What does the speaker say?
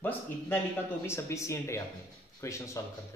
बस इतना लिखा तो भी सफिशियंट है आपने क्वेश्चन सॉल्व करते।